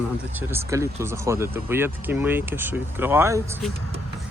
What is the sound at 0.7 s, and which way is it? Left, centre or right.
Speech, centre.